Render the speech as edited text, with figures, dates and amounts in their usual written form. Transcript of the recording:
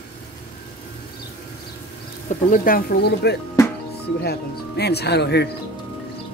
Put the lid down for a little bit, see what happens. Man, it's hot out here.